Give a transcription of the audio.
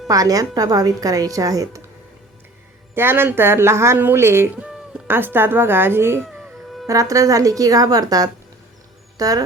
पाण्यात प्रभावित करायच्या आहेत. त्यानंतर लहान मुले असतात बघा, जी रात्र झाली की घाबरतात, तर.